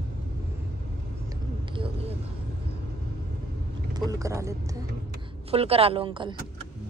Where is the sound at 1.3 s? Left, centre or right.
Centre.